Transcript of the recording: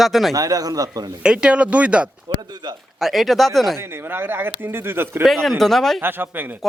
দাঁতে নাই? না, এটা এখন দাঁত পড়ে নাই। এইটা হলো দুই দাঁত। ওটা দুই দাঁত। আর এইটা দাঁতে নাই? মানে আগে তিনটি দুই দাঁত করে। প্রেগনেন্ট তো না ভাই? হ্যাঁ, সব প্রেগনেন্ট।